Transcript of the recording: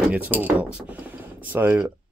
in your toolbox. So.